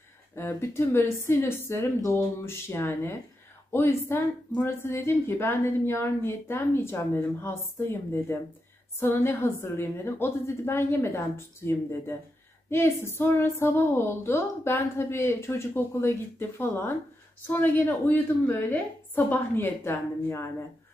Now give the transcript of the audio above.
Bütün böyle sinüslerim dolmuş yani. O yüzden Murat'a dedim ki ben dedim yarın niyetlenmeyeceğim dedim. Hastayım dedim. Sana ne hazırlayayım dedim. O da dedi ben yemeden tutayım dedi. Neyse sonra sabah oldu. Ben tabii çocuk okula gitti falan. Sonra gene uyudum böyle. Sabah niyetlendim yani.